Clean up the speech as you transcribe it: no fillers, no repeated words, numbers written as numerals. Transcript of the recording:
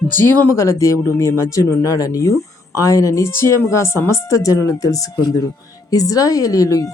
జీవము గల దేవుడు మీ మధ్యనున్నాడనియు ఆయన నిశ్చయముగా సమస్త జనులు తెలుసుకొందురు. ఇజ్రాయేలీలు.